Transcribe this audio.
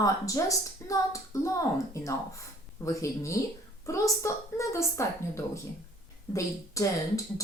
Are just not long enough. Вихідні просто недостатньо довгі. They don't.